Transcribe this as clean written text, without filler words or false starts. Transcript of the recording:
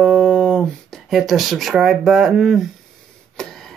Hit the subscribe button.